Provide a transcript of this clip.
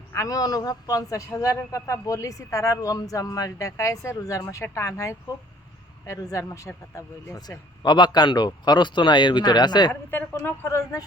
আমি অনুভব 50,000-এর কথা বলেছি, তারা রমজান মাস দেখাইছে, রোজার মাসে টান হয় খুব, তাই রোজার মাসের কথা বলেছে। অবাক কাণ্ড, খরচ তো নাই এর ভিতরে আছে? না, এর ভিতরে কোনো খরচ নেই।